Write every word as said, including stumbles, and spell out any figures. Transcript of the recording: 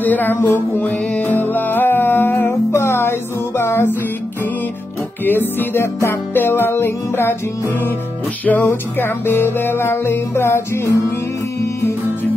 Amor com ela, faz o basiquinho, porque se der tapa ela lembra de mim, o chão de cabelo ela lembra de mim.